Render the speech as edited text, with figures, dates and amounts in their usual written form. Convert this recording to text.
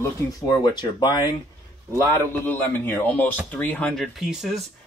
Looking for what you're buying. A lot of Lululemon here, almost 300 pieces.